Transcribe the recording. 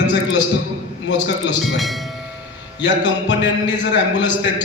Cluster, मोजका cluster आहे. या कंपन्यांनी जर ॲम्ब्युलन्स त्यांच्या